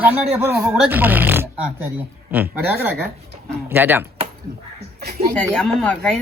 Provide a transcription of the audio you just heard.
கண்ணாடி அப்புறம் உடைச்சு போடுங்க. ஆ சரி. அப்படியா? சரியா. சரி அம்மம்மா கை.